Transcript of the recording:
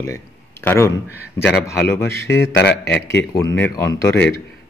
কারণ যারা ভালোবাসে তারা একে অন্যের অন্তরের।